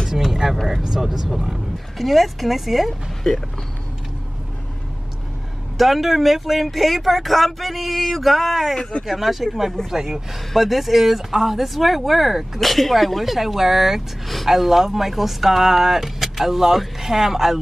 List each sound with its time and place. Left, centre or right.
0.3 s vehicle: centre
0.9 s speech: centre
2.0 s speech: centre
3.3 s speech: centre
5.8 s speech: centre